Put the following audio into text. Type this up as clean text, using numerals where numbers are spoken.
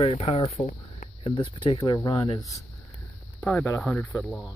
Very powerful, and this particular run is probably about 100 foot long.